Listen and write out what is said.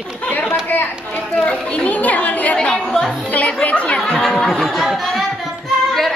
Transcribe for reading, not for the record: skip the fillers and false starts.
Biar pakai itu. Ininya lihat dong, cleavage-nya. Biar.